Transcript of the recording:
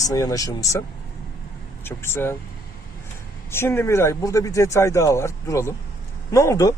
Yanaşır mısın? Çok güzel. Şimdi Miray, burada bir detay daha var. Duralım. Ne oldu?